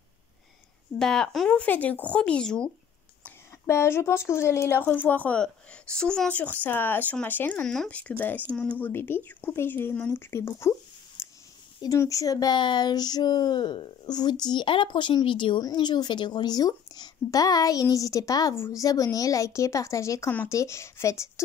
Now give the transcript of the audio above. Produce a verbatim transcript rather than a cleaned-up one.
Bah, on vous fait de gros bisous. Bah, je pense que vous allez la revoir euh, souvent sur sa, sur ma chaîne maintenant, puisque bah, c'est mon nouveau bébé. Du coup, bah, je vais m'en occuper beaucoup. Et donc, euh, bah, je vous dis à la prochaine vidéo. Je vous fais des gros bisous. Bye! Et n'hésitez pas à vous abonner, liker, partager, commenter. Faites tout.